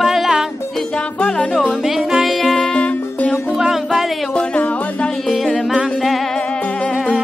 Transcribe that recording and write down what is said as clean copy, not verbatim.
Wala si fɔlɔ no mina ye. Kuwan fali wona o zan yele mande.